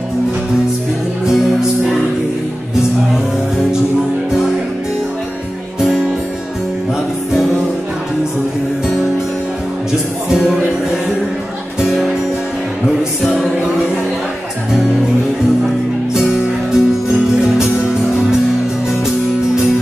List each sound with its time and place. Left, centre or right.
1.2 s music: centre
10.3 s music: centre
16.2 s music: centre